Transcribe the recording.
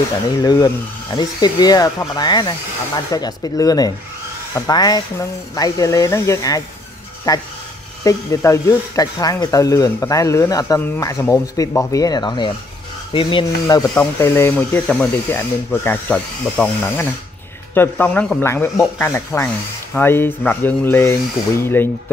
អានេះលឿនអានេះ speed វាធម្មតាណាអត់បានចុចអា speed លឿនទេប៉ុន្តែក្នុងដៃ tele ហ្នឹងយើងអាចកាច់តិចវាទៅយឺតកាច់ខ្លាំងវាទៅលឿនប៉ុន្តែលឿនអត់ទាន់ maximum speed របស់វាអ្នកនរគ្នា។វាមាននៅប៊ូតុង tele មួយទៀតចាំមើលបន្តិចទៀត admin ធ្វើការចុចប៊ូតុងហ្នឹងណាចុចប៊ូតុងហ្នឹងកម្លាំងវាបុកកាន់តែខ្លាំងហើយសម្រាប់យើងលេងកវីលេង។